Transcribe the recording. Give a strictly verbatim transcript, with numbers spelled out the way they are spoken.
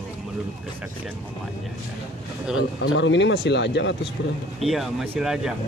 Menurut kesaksian mamanya. Almarhum ini masih lajang atau seperti apa? Iya, masih lajang.